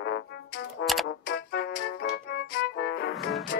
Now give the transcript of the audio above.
(no speech)